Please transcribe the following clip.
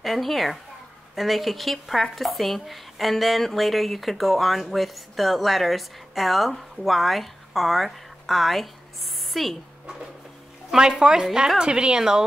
And here. And they could keep practicing, and then later you could go on with the letters L, Y, R, I, C. My fourth activity in the